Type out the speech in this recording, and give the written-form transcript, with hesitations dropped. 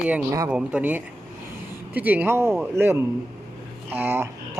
เองนะครับผมตัวนี้ ที่จริงเขาเริ่ม